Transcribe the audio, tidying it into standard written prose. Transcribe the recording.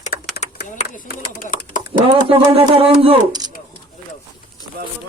সর্বোচ্চ গোলদাতা রঞ্জু।